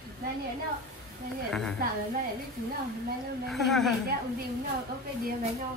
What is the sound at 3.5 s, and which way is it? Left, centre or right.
Speech, centre.